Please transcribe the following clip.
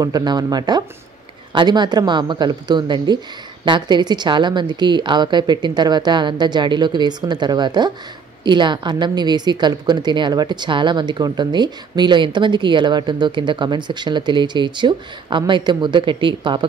కలుపుకుంటున్నాం అనమాట. అది మాత్రం మా అమ్మ కలుపుతూ ఉందండి. నాకు తెలిసి చాలామందికి ఆవకాయ పెట్టిన తర్వాత అదంతా జాడీలోకి వేసుకున్న తర్వాత ఇలా అన్నంని వేసి కలుపుకొని తినే అలవాటు చాలామందికి ఉంటుంది. మీలో ఎంతమందికి ఈ అలవాటు ఉందో కింద కామెంట్ సెక్షన్లో తెలియచేయచ్చు. అమ్మ అయితే ముద్ద కట్టి పాప.